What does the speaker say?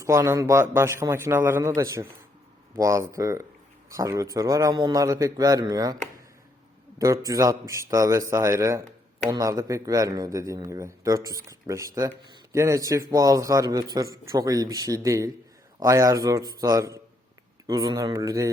Husqvarna'nın başka makinalarında da çift boğazlı karbüratör var ama onlar da pek vermiyor. 460'ta vesaire onlar da pek vermiyor dediğim gibi. 445'te. Gene çift boğazlı karbüratör çok iyi bir şey değil. Ayar zor tutar, uzun ömürlü değil.